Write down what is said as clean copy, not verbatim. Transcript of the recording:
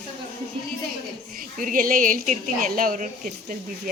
ಇವ್ರಿಗೆಲ್ಲ ಹೇಳ್ತಿರ್ತೀನಿ, ಎಲ್ಲ ಅವ್ರವ್ರ ಕೆಲಸದಲ್ಲಿ ಬ್ಯುಸಿ.